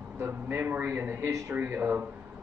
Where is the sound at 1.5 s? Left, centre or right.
Right.